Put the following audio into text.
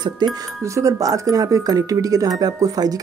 सकते हैं। दोस्तों अगर बात करें यहाँ पे कनेक्टिविटी की तो यहाँ पे आपको 5G।